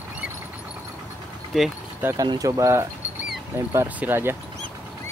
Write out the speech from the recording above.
Oke, kita akan mencoba lempar si raja.